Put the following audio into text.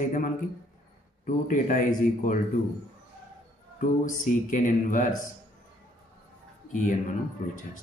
అయితే మనకి 2 theta is equal to 2 secant inverse e అని మనం ప్రూవ్ చేస్తాం.